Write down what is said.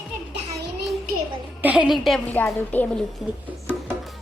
Dining table. Dining table కాదు, table ఇది.